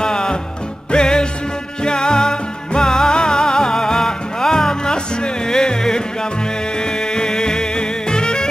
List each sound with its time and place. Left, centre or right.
0.0 s music: centre